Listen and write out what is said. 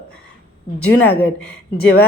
જુનાગઢ જેવા.